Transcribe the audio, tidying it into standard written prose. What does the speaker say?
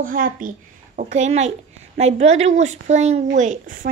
Happy. Okay, my brother was playing with.